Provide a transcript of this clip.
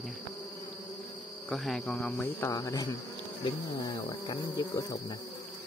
Có hai con ong mí to đang đứng quạt cánh dưới cửa thùng nè.